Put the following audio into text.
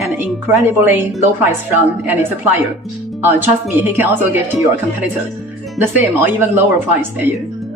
An incredibly low price from any supplier. Trust me, he can also give to your competitor the same or even lower price than you.